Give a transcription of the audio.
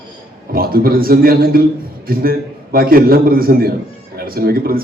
അപ്പൊ അത് പ്രതിസന്ധിയാണെങ്കിൽ പിന്നെ ബാക്കി എല്ലാം പ്രതിസന്ധിയാണ്. മലയാള സിനിമയ്ക്ക്.